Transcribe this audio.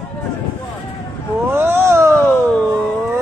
Oh!